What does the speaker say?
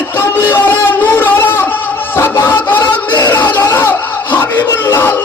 কামলিওয়ালা, নূরওয়ালা, সাফাতওয়ালা, মিরাজওয়ালা, হাবিবুল্লাহ।